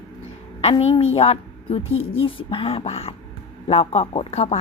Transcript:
อันนี้มียอดอยู่ที่ 25 บาท เราก็กดเข้าไป